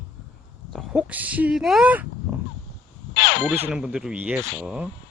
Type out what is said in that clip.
자, 혹시나 모르시는 분들을 위해서.